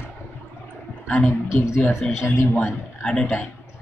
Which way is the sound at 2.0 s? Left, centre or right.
Centre.